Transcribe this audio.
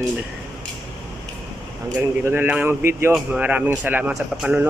Hanggang dito na lang ang video. Maraming salamat sa panonood.